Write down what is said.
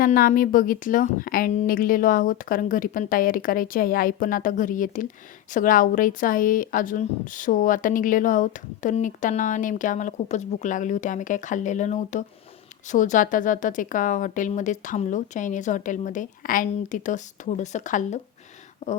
त्यांना आम्ही बघितलं अँड निघलेलो आहोत, कारण घरी पण तयारी करायची आहे. आई पण आता घरी येतील, सगळं आवरायचं आहे अजून. सो आता निघलेलो आहोत. तर निघताना नेमके आम्हाला खूपच भूक लागली होती, आम्ही काही खाल्लेलं नव्हतं. सो जाता जाताच एका हॉटेलमध्ये थांबलो, चायनीज हॉटेलमध्ये, अँड तिथंच थोडंसं खाल्लं.